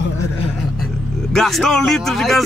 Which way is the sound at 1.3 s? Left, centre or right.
Centre.